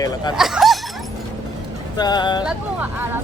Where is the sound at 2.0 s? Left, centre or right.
Centre.